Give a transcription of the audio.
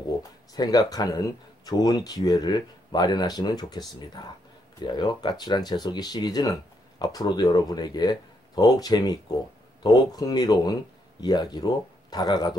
생각하는 좋은 기회를 마련하시면 좋겠습니다. 그리하여 까칠한 재석이 시리즈는 앞으로도 여러분에게 더욱 재미있고 더욱 흥미로운 이야기로 다가가도록.